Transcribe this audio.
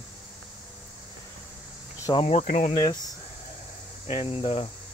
So I'm working on this, and